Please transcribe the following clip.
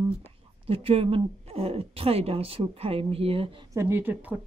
The German traders who came here, they needed.